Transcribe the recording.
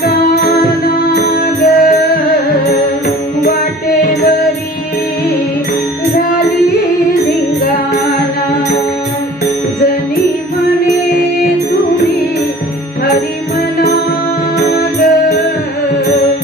ग वाटेवरी झाली धिंगाणा, जनी म्हणे तुम्ही हरी म्हणा ग.